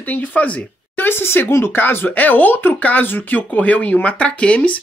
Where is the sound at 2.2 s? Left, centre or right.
Left.